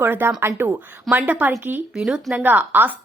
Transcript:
కొడదాం అంటూ మండపానికి వినూత్నంగా.